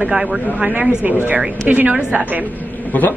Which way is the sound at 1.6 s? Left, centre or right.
Right.